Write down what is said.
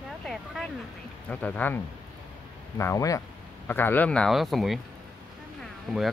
แล้วแต่ท่าน แล้วแต่ท่าน หนาวไหมเนี่ย อากาศเริ่มหนาวแล้วสมุย เริ่มหนาว สมุย